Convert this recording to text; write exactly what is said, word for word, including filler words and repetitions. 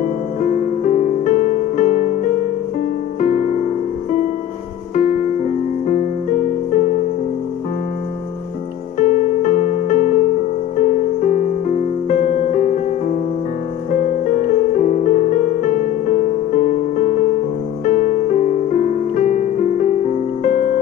(no speech)